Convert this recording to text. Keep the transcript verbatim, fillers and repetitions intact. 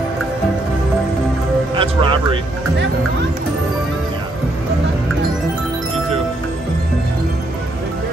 That's robbery. That was awesome. Yeah. You too.